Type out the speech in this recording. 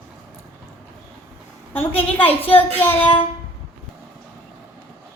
നമുക്കിനി കഴിച്ചു നോക്കിയാലോ?